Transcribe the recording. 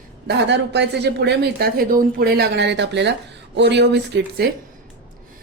10-10 रुपयाचे जे पुडे मिळतात, हे दोन पुडे लागणार आहेत आपल्याला ओरिओ बिस्किटचे.